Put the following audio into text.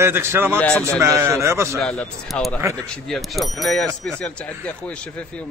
داك الشيء راه ما نقسمش معايا أنا باش. لا لا، بالصحة والراحة، داك الشيء ديالك. شوف حنايا spécial تحدي أخويا الشفافية.